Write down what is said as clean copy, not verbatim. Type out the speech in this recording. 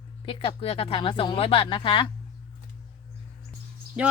พริกกับเกลือกระถางละ200 บาทนะคะ